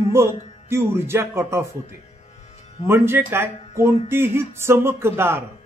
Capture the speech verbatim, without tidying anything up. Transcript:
मग ती ऊर्जा cut off होते. म्हणजे काय, कोणतीही चमकदार.